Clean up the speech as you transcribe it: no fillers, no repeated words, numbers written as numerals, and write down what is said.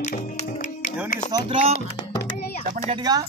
దేవునికి స్తోత్రం చెప్పండి గట్టిగా.